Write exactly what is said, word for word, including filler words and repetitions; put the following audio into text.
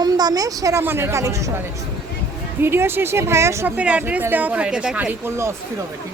কম দামে সেরা মানের কালেকশন। ভিডিও শেষে ভাইয়ার শপের অ্যাড্রেস দেওয়া থাকে, দেখেন। শাড়ি করলে অস্থির হবে, ঠিক।